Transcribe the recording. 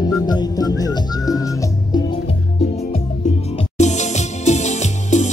Linda y tan bella.